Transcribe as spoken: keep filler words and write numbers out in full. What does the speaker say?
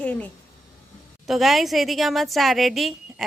খেয়ে নি। তো গাইস, এইদিকে আমার চা রেডি।